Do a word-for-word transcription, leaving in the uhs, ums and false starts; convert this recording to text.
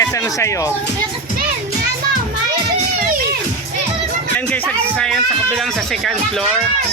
Ano sa'yo? Ayan guys, nagsasayan sa kabilang sa second floor.